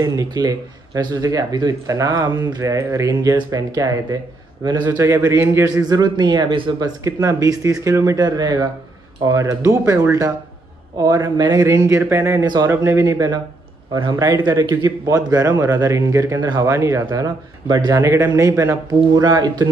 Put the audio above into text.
निकले, मैंने सोचा कि अभी तो इतना हम रेन गियर्स पहन के आए थे, तो मैंने सोचा कि अभी रेन गियर्स की ज़रूरत नहीं है, अभी तो बस कितना 20-30 किलोमीटर रहेगा और धूप है उल्टा। और मैंने रेन गियर पहना है नहीं, सौरभ ने भी नहीं पहना, और हम राइड कर रहे क्योंकि बहुत गर्म हो रहा था, रेन गियर के अंदर हवा नहीं जाता है ना, बट जाने के टाइम नहीं पहना, पूरा इतना।